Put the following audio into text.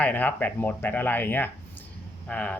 นะครับแบตหมดแบตอะไรอย่างเงี้ย